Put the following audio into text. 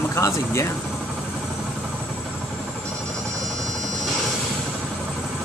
Kamikaze, yeah.